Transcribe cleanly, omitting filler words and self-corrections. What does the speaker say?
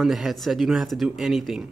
On the headset, you don't have to do anything.